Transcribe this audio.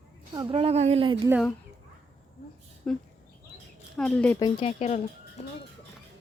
ಅದ್ರೊಳಗಾಗಿಲ್ಲ ಇದ್ಲು. ಅಲ್ಲಿ ಬೆಂಕಿ ಹಾಕ್ಯಾರಲ್ಲ.